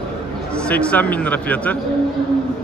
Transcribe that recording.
80 bin lira fiyatı.